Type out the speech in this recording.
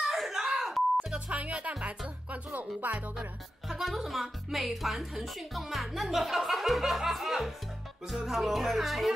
这个穿越蛋白质关注了500多个人，还关注什么？美团、腾讯动漫？那你不是他们会抽。